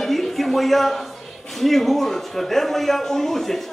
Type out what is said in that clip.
Звідки моя Снігурочка, де моя онучечка?